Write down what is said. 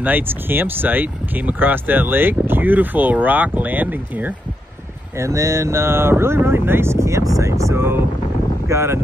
Night's campsite, came across that lake, beautiful rock landing here. And then really, really nice campsite. So we've got a